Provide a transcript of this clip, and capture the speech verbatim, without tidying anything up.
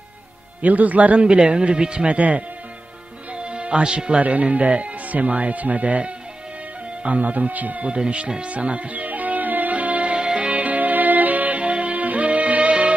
Yıldızların bile ömrü bitmede, aşıklar önünde sema etmede, anladım ki bu dönüşler sanadır.